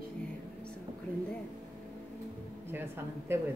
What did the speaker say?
예, 그래서 그런데 제가 사는 대구에.